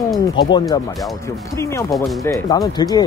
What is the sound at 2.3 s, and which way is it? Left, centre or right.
Speech, centre.